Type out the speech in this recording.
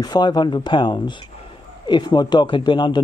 £500 if my dog had been under